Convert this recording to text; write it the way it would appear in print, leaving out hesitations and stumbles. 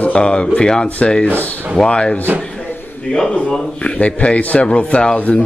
Fiancés, wives. They pay several thousand.